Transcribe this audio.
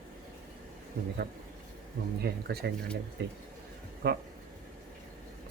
เห็นไหมครับ ลมแห้งก็ใช้งานได้ปกติ ก็